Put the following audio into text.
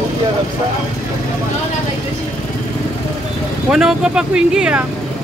Wanaogopa kuingia.